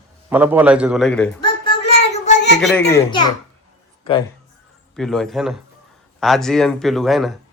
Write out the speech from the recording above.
मला बोलायचं तुला इकडे. इकडे घे. काय पिलू आहेत है ना, आजी आणि पिलू आहे ना.